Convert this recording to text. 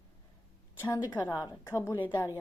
Kendi kararı, kabul eder ya.